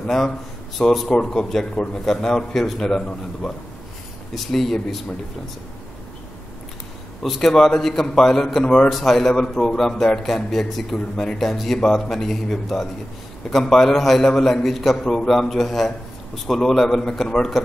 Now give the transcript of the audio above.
है और source code को ऑब्जेक्ट कोड में करना है और फिर उसने रन होना है दोबारा, इसलिए ये भी इसमें डिफरेंस है। उसके बाद है जी compiler converts high level program that can be executed many times। ये बात मैंने यहीं पे बता दी है कि compiler high level language का प्रोग्राम जो है उसको लो लेवल में कन्वर्ट कर।